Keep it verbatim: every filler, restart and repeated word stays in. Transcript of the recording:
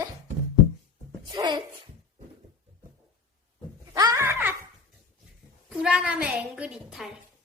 셋. 아! 불안함의 앵그리탈.